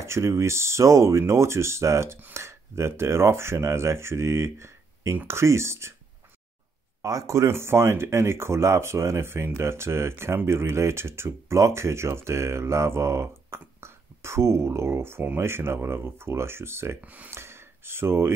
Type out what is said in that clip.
Actually, we noticed that the eruption has actually increased. I couldn't find any collapse or anything that can be related to blockage of the lava pool or formation of a lava pool, I should say. So